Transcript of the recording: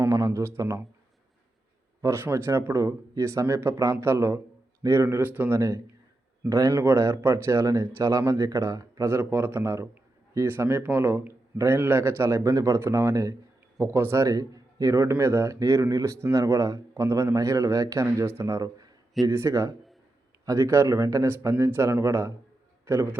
మనం చూస్తున్నాం. వర్షం వచ్చినప్పుడు ఈ సమీప ప్రాంతాల్లో నీరు నిలుస్తుందని డ్రైన్లు కూడా ఏర్పాటు చేయాలని చాలామంది ఇక్కడ ప్రజలు కోరుతున్నారు. ఈ సమీపంలో డ్రైన్లు లేక చాలా ఇబ్బంది పడుతున్నామని, ఒక్కోసారి ఈ రోడ్డు మీద నీరు నిలుస్తుందని కూడా కొంతమంది మహిళలు వ్యాఖ్యానం చేస్తున్నారు. ఈ దిశగా అధికారులు వెంటనే స్పందించాలని కూడా తెలుపుతున్నారు.